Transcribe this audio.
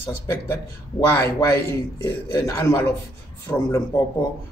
Suspect that why an animal from Limpopo.